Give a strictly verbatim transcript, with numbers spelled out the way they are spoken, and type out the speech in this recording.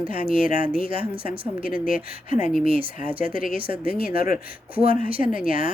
다니엘아, 네가 항상 섬기는 네 하나님이 사자들에게서 능히 너를 구원하셨느냐?